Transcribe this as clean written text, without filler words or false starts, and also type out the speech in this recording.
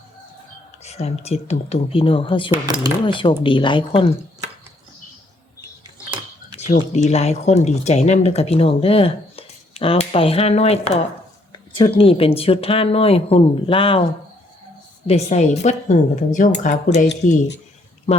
37 ตรงๆ พี่น้องเฮาโชคดี โอ้ย โชคดีหลายคน โชคดีหลายคน ดีใจนำเด้อค่ะพี่น้องเด้อ เอาไปฮานอยต่อ ชุดนี้เป็นชุดฮานอยหุ้นลาว ได้ใช้เบิดมื้อค่ะท่านผู้ชมค่ะ ผู้ใดที่มัก